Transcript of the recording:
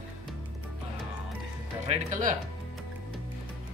This is the red color.